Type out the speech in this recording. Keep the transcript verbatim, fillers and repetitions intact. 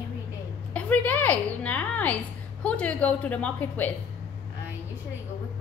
Every day. Every day. Nice. Who do you go to the market with? I usually go with.